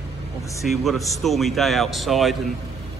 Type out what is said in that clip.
Obviously, we've got a stormy day outside and